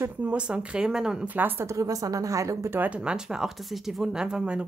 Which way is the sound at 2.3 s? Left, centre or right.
Right.